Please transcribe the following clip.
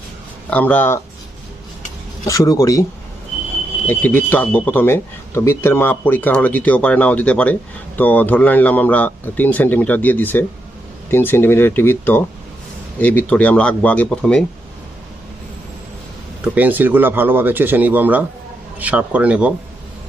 আমরা শুরু করি। একটি বৃত্ত আঁকবো প্রথমে। তো বৃত্তের মাপ পরীক্ষা হলে দিতেও পারে, নাও দিতে পারে। তো ধরে নিলাম আমরা 3 সেন্টিমিটার দিয়ে দিছে, 3 সেন্টিমিটার একটি বৃত্ত। এই বৃত্তটি আমরা আঁকবো আগে প্রথমে। তো পেন্সিলগুলো ভালোভাবে চেষে নিব, আমরা শার্প করে নেব।